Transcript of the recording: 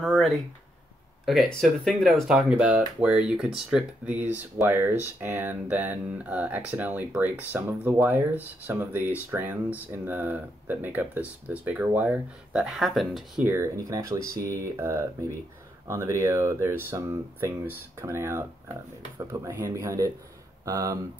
Ready. Okay, so the thing that I was talking about where you could strip these wires and then accidentally break some of the wires, some of the strands in the that make up this bigger wire, that happened here, and you can actually see maybe on the video there's some things coming out. Maybe if I put my hand behind it.